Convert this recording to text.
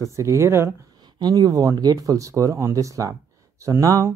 Accessory error and you won't get full score on this lab. So now